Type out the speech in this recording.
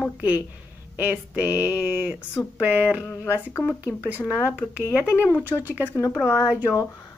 Que súper así como que impresionada porque ya tenía mucho, chicas, que no probaba yo.